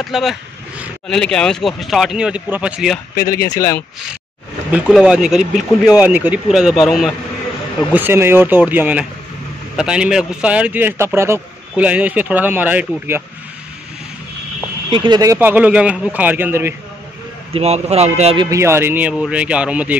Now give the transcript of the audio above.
मतलब है मैंने लेके आया हूँ इसको, स्टार्ट नहीं होती, पूरा पच लिया, पैदल गैस लाया हूँ। बिल्कुल आवाज़ नहीं करी, बिल्कुल भी आवाज़ नहीं करी, पूरा दबा रहा हूँ मैं। और गुस्से में और तोड़ दिया मैंने, पता नहीं मेरा गुस्सा आया, इतनी तप रहा था खुला नहीं, इस पर थोड़ा सा मारा, ये टूट गया। किक दे दे के पागल हो गया मैं बुखार के अंदर भी, दिमाग तो ख़राब होता है। अभी भैया आ रही नहीं है, बोल रहे हैं कि आ रहा हूँ मैं देख।